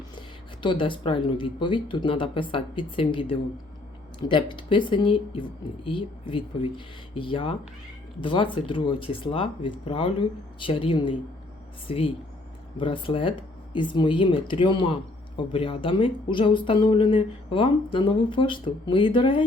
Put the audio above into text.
Хто дасть правильну відповідь, тут треба писати під цим відео, де підписані і відповідь. Я 22 числа відправлю чарівний свій браслет із моїми трьома обрядами, уже установленими, вам на Нову пошту, мої дорогенькі.